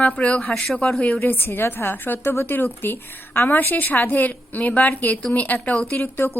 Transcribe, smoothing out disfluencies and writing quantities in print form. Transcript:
প্রয়োগ হাস্যকর হয়ে উঠেছে। যথা সত্যবতীর উক্তি, আমার সেই সাধের মেবারকে তুমি একটা অতিরিক্ত।